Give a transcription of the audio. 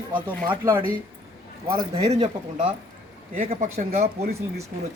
వాళ్ళతో మాట్లాడి వాళ్ళకి ధైర్యం చెప్పకుండా ఏకపక్షంగా పోలీసులు తీసుకుని వచ్చి.